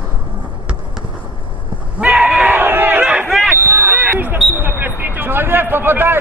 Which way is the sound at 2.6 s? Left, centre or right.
Right.